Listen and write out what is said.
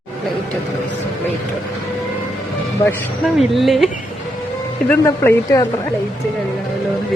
Plate plate. ഭക്ഷണമില്ലേ? ഇതെന്താ plate മാത്രം? Plate കഴുകണമല്ലോ എന്ന്.